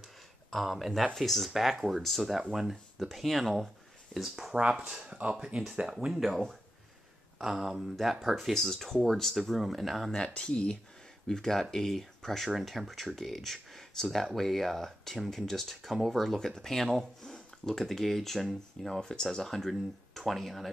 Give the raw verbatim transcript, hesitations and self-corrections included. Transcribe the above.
Um, and that faces backwards so that when the panel is propped up into that window, um, that part faces towards the room, and on that T we've got a pressure and temperature gauge. So that way uh, Tim can just come over, look at the panel, look at the gauge, and you know, if it says a hundred and twenty on it,